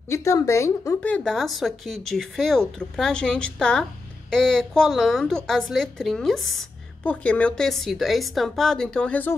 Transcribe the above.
E também um pedaço aqui de feltro pra gente tá colando as letrinhas, porque meu tecido é estampado, então eu resolvi